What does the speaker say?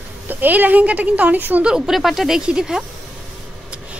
তো এই লেহেঙ্গাটা কিন্তু অনেক সুন্দর। উপরে পাটটা দেখিয়ে দিই ভাই।